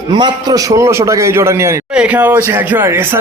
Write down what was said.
মাত্র 1600 টাকা এই জোড়া নিয়ে নিন। এখানে রয়েছে এক জোড়া রেসার।